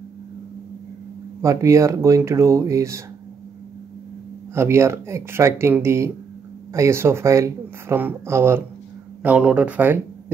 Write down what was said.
What we are going to do is we are extracting the ISO file from our downloaded file.